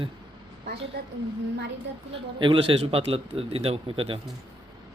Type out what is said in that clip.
পাশের দাঁত, মাড়ির দাঁতগুলো বড়। এগুলো শেষ, পাতলা দাও, এটা দাও।